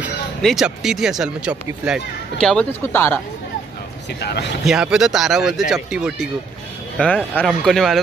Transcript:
नहीं, चपटी थी असल में, चपटी फ्लैट। क्या बोलते इसको? तारा। सितारा। यहाँ पे तो तारा बोलते चपटी बोटी को। हाँ, और हमको नहीं मालूम।